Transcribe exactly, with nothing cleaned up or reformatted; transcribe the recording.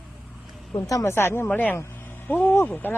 คุณธรรมศาสตร์เนี่ยมาแรงโอ้ยผมกำลัง